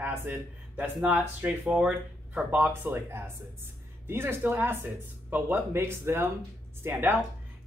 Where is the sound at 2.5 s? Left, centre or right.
Right.